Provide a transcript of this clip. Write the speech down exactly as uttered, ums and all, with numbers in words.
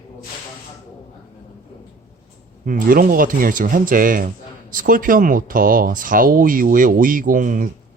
음, 요런 거 같은 경우 지금 현재 스콜피온 모터 사오이오에 오이공.